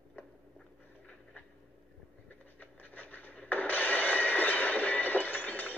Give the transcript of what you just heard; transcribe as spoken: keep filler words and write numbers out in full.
(no speech)